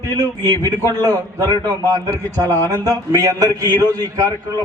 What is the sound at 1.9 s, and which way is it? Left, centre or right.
A man's voice, right.